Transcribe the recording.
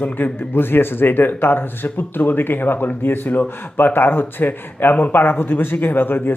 বুঝিয়েছে যে এটা তার হচ্ছে সে পুত্রবধূকে হেবা করে দিয়েছিল, বা তার হচ্ছে এমন পাড়া প্রতিবেশীকে হেবা করে দিয়েছিল।